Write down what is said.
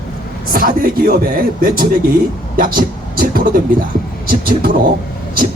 4대 기업의 매출액이 약 17% 됩니다. 17%.